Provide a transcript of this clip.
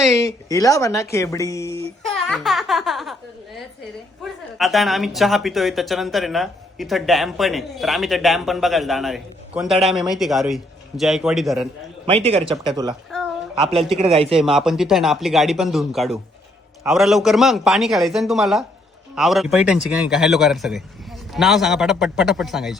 नाही, हिला म्हणा खेबडी. आता ना आम्ही चहा पितोय, त्याच्यानंतर आहे ना इथं डॅम पण आहे, तर आम्ही त्या डॅम पण बघायला जाणार आहे. कोणता डॅम आहे माहिती का आरोही? जायकवाडी धरण माहिती का रे चपट्या तुला? आपल्याला तिकडे जायचंय. मग आपण तिथे आहे ना आपली गाडी पण धुवून काढू. आवरा लवकर, मग पाणी खेळायचं ना तुम्हाला. आवरा. पैठणची काय का? हॅलो करा सगळे, नाव सांगा पटापट पटापट सांगायचे.